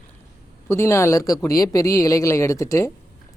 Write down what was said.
புதினாவில் இருக்கக்கூடிய பெரிய இலைகளை எடுத்துட்டு.